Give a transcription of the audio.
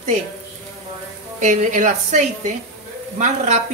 El aceite, más rápido.